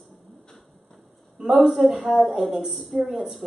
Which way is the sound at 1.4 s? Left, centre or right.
Centre.